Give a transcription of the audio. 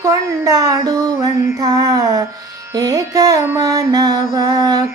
ಕೊಂಡಾಡುವಂಥ ಏಕಮಾನವ.